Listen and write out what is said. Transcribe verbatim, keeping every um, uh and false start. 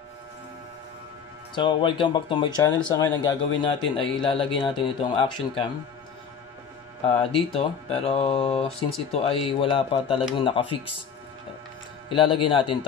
So, welcome back to my channel. Sa ngayon, ang gagawin natin ay ilalagay natin itong action cam uh, dito. Pero since ito ay wala pa talagang nakafix, ilalagay natin.